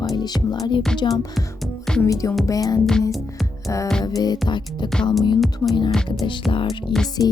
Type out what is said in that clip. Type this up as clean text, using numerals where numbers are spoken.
Paylaşımlar yapacağım. Umarım videomu beğendiniz ve takipte kalmayı unutmayın arkadaşlar. İyi seyirler.